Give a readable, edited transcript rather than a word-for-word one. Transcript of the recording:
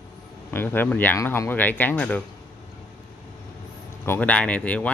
Mình có thể mình dặn nó không có gãy cán ra được. Còn cái đai này thì quá.